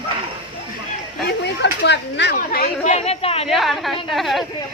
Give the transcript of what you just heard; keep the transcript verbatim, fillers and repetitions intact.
มีมีคนปวดนั่งไทย เชียงนะจ้า เดี๋ยวนะ